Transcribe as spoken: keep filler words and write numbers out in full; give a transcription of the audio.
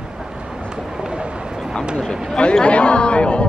他们的水平。哎，没有没有。